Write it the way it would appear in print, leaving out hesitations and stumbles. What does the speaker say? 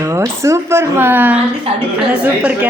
சூப்பர்மா, சூப்பர்.